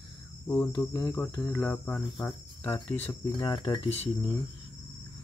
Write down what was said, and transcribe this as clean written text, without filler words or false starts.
Untuk ini kodenya 84. Tadi spinnya ada di sini.